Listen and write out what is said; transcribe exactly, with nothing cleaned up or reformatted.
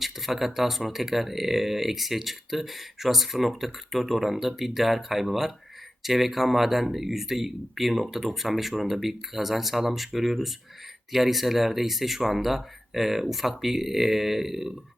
Çıktı fakat daha sonra tekrar e, eksiye çıktı. Şu an sıfır nokta kırk dört oranında bir değer kaybı var. C V K Maden yüzde bir nokta doksan beş oranında bir kazanç sağlamış görüyoruz. Diğer hisselerde ise şu anda e, ufak bir e,